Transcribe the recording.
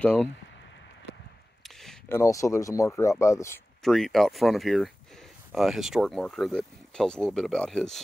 Stone. And also there's a marker out by the street out front of here, a historic marker that tells a little bit about his